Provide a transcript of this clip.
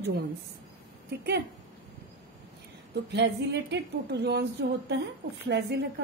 Protozoans, ठीक है। तो फ्लैजिलेटेड प्रोटोजोन्स जो होता है वो फ्लैजिला का।